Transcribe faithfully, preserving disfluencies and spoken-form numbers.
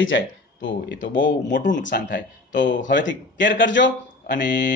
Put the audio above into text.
જાય તો એ તો બહુ મોટું નુકસાન થાય. તો હવેથી કેર કરજો અને.